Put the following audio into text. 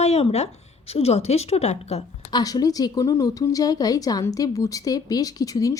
পাই আমরা, যথেষ্ট টাটকা। আসলে যে কোনো নতুন জায়গায় জানতে বুঝতে বেশ কিছুদিন।